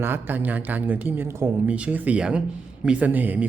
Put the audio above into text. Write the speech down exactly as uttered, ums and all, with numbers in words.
รักการงานการเงินที่มั่นคง มีชื่อเสียง มีเสน่ห์มี